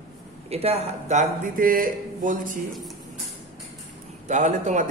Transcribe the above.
এটা দাগ দিতে বলছি, তাহলে তোমাদের।